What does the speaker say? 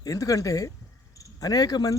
ఎందుకంటే అనేక మంది.